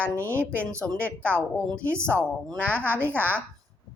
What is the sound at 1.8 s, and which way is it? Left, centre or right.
Speech, right.